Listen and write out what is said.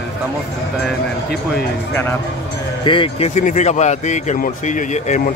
Estamos en el equipo y ganar. ¿Qué significa para ti que el Morcillo